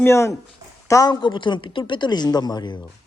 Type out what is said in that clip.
면 다음 거부터는 삐뚤빼뚤해진단 말이에요.